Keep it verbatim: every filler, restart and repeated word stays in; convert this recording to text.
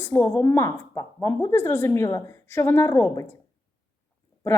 Слово мавпа. Вам буде зрозуміло, що вона робить?